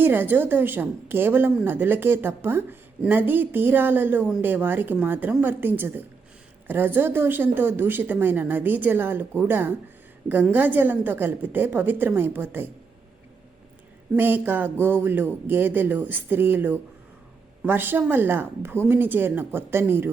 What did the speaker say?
ఈ రజోదోషం కేవలం నదులకే తప్ప నదీ తీరాలలో ఉండే వారికి మాత్రం వర్తించదు. రజోదోషంతో దూషితమైన నదీ జలాలు కూడా గంగాజలంతో కలిపితే పవిత్రమైపోతాయి. మేక, గోవులు, గేదెలు, స్త్రీలు, వర్షం వల్ల భూమిని చేరిన కొత్త నీరు.